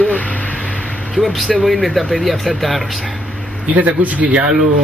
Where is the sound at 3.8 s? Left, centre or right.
Right.